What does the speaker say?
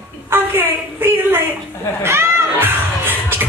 Okay, see you later.